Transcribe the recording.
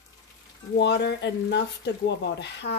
Water enough to go about half.